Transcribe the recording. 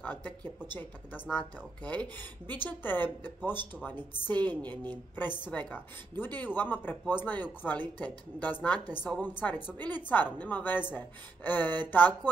Ali tek je početak, da znate, ok? Bićete poštovani, cenjeni, pre svega. Ljudi u vama prepoznaju kvalitet, da znate, sa ovom caricom ili carom, nema veze. Tako.